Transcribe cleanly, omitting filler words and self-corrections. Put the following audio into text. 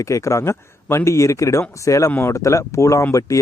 கேட்குறாங்க. வண்டி இருக்கிற இடம் சேலம் மாவட்டத்தில் பூலாம்பட்டி.